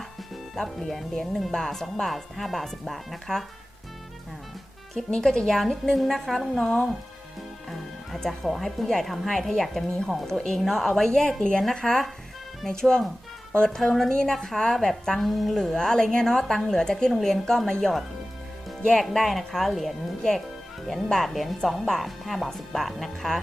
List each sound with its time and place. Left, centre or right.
0.5 s speech: centre
5.1 s a woman's voice: centre
7.7 s a woman's voice: centre
14.1 s a woman's voice: centre